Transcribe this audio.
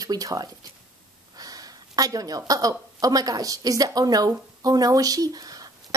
Retarded. I don't know. Uh-oh. Oh my gosh. Is that... Oh no. Oh no, is she...